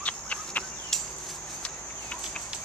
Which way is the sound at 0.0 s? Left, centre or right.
Centre.